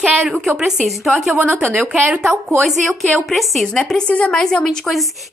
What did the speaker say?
quero e o que eu preciso. Então aqui eu vou anotando, eu quero tal coisa e o que eu preciso, né? Preciso é mais realmente coisas.